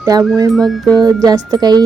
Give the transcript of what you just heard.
त्यामुळे मग जास्त काही.